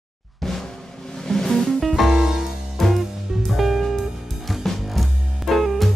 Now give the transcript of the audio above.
(no speech)